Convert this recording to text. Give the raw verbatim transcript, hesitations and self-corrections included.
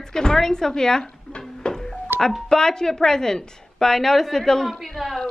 Good morning, Sophia. I bought you a present, but I noticed that the...